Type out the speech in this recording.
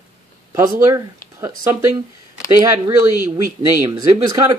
Puzzler? Something? They had really weak names. It was kind of